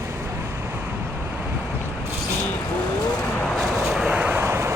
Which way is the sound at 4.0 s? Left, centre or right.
Centre.